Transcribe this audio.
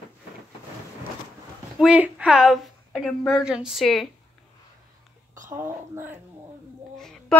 We have an emergency. Call 911.